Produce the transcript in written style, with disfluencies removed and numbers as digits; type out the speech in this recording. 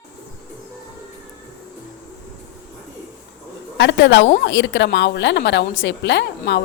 அடுத்ததாகவும் இருக்கிற மாவில் நம்ம ரவுண்ட் ஷேப்பில் மாவு.